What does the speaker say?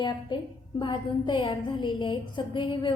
आप्पे भाजून तयार झालेले आहेत. सगळे हे.